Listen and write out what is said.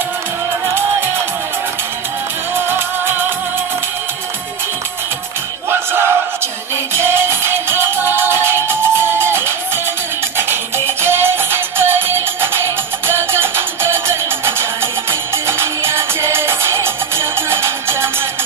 चले जैसे हवाएं सनन सनन, उड़े जैसे परिंदे गगन गगन, जाए तितलियां जैसे चमन चमन।